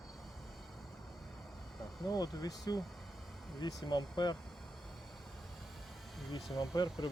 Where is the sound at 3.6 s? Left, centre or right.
Left.